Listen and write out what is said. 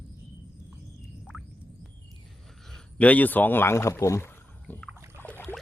เหลืออยู่สองหลังครับผม